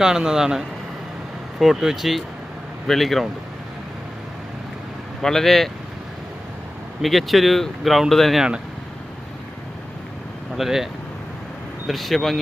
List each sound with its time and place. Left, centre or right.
0.0 s speech: centre
5.2 s speech: centre
7.0 s speech: centre
10.6 s speech: centre
11.9 s speech: centre